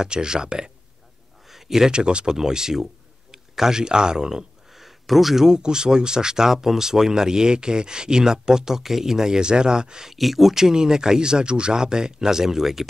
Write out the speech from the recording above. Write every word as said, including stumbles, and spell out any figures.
Će žabe. I reče Gospod Mojsiju: kaži Aronu, pruži ruku svoju sa štapom svojim na rijeke i na potoke i na jezera i učini neka izađu žabe na zemlju Egipatsku.